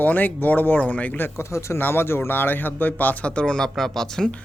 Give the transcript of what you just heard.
অনেক বড় বড় ওড়না, এগুলো এক কথা হচ্ছে নামাজে ওড়না, 2.5 হাত বাই 5 হাতের ওড়না আপনারা পাচ্ছেন।